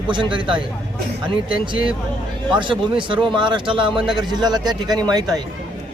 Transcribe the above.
उपोषण करीत आहे आणि त्यांची पार्श्वभूमी सर्व महाराष्ट्राला, अहमदनगर जिल्ह्याला त्या ठिकाणी माहीत आहे.